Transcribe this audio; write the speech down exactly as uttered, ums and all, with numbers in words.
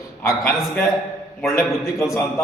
ಆ ಕನಸಿಗೆ ಒಳ್ಳೆ ಬುದ್ಧಿ ಕಲಿಸೋಂಥ.